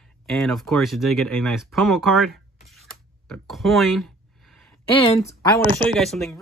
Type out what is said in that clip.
And of course, you did get a nice promo card, the coin. And I want to show you guys something.